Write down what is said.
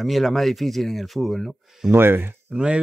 Mí es la más difícil en el fútbol, ¿no? 9. 9.